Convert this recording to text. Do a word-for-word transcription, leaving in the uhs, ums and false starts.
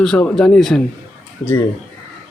সব জানিয়েছেন? জি।